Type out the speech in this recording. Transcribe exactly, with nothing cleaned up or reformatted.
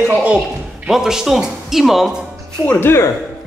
Al op, want er stond iemand voor de deur.